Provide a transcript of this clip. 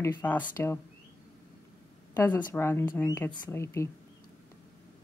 Pretty fast still. Does its runs and then gets sleepy.